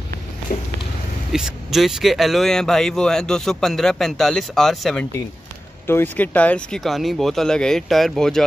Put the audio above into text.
जो इसके एलोए हैं भाई वो हैं 215 45 R17। तो इसके टायर्स की कहानी बहुत अलग है, टायर बहुत ज़्यादा।